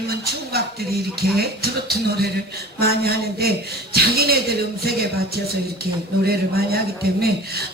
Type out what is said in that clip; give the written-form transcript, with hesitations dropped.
젊은 총각들이 이렇게 트로트 노래를 많이 하는데 자기네들 음색에 맞춰서 이렇게 노래를 많이 하기 때문에.